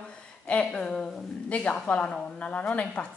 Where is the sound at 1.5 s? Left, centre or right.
Left.